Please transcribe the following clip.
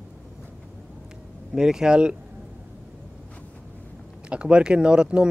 मेरे ख्याल अकबर के नवरत्नों।